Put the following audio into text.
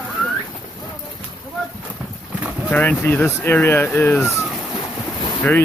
Currently, this area is very